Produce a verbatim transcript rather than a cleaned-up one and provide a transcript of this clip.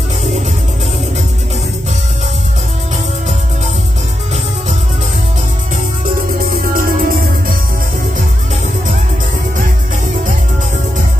(no speech)